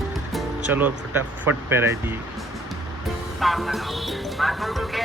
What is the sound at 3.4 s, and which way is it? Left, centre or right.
Speech, centre.